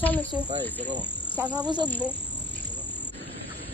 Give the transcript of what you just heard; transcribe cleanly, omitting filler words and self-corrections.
Bonsoir, monsieur. Ouais, c'est comment? Ça va, vous êtes beau.